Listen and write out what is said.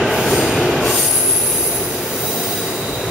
(no speech)